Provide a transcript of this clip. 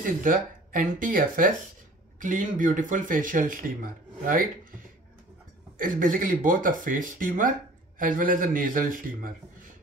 This is the NTFS Clean Beautiful Facial Steamer, right? It's basically both a face steamer as well as a nasal steamer.